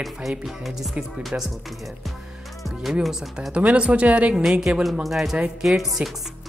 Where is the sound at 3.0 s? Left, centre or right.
Centre.